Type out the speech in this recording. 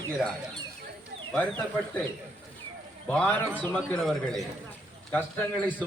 வருத்தப்பட்டு பாரம் சுமக்கிறவர்களே, கஷ்டங்களை.